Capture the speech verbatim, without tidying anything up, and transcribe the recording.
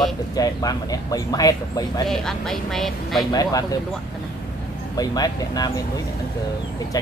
គាត់ទៅចែកបានម្នាក់បីម៉ែត្រ បីម៉ែត្រ ចែកបានបីម៉ែត្រ បីម៉ែត្របានធ្វើ លក់ណា បីម៉ែត្រអ្នកណាមានលុយអ្នកហ្នឹងគឺគេចាញ់។